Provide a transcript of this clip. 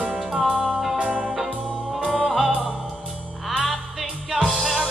Tall. I think you're.